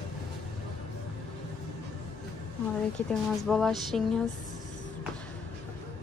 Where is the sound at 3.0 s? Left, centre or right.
Centre.